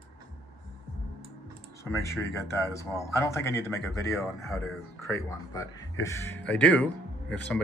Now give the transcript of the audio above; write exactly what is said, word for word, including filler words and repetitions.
So make sure you get that as well. I don't think I need to make a video on how to create one, but if I do, if somebody